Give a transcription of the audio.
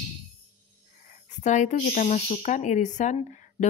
Setelah itu kita masukkan irisan daun.